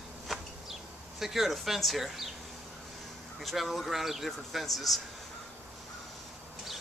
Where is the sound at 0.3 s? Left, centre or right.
Centre.